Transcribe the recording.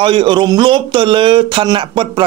យរំលោភទៅលើឋានៈពិតប្រា